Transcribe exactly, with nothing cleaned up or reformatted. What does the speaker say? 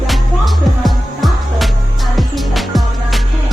Platform क्रमांक सात पर आने की संभावना है।